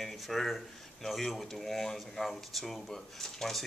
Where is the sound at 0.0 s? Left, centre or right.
Centre.